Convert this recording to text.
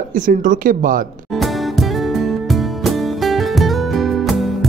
इस इंट्रो के बाद।